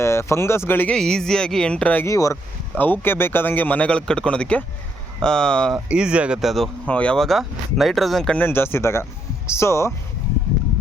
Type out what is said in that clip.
ಫಂಗಸ್ಗಳಿಗೆ ಈಸಿಯಾಗಿ ಎಂಟ್ರಾಗಿ ವರ್ಕ್, ಅವಕ್ಕೆ ಬೇಕಾದಂಗೆ ಮನೆಗಳು ಕಟ್ಕೊಳೋದಕ್ಕೆ ಈಸಿ ಆಗುತ್ತೆ ಅದು. ಯಾವಾಗ ನೈಟ್ರೋಜನ್ ಕಂಟೆಂಟ್ ಜಾಸ್ತಿ ಇದ್ದಾಗ. ಸೊ.